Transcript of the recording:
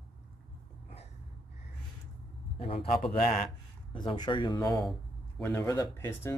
And on top of that, as I'm sure you know, whenever the piston